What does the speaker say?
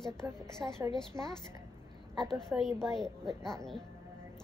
The perfect size for this mask. I prefer you buy it, but not me.